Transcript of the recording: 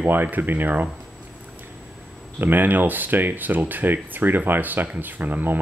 Wide, could be narrow. The manual states it'll take 3 to 5 seconds from the moment.